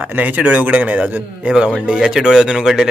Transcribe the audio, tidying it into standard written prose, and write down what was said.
नाही, ह्याचे डोळे उघडे नाहीत अजून. हे बघा म्हणजे याचे डोळे अजून उघडलेले.